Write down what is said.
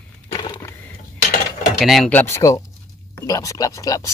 Okay na yung gloves ko. Gloves, gloves, gloves.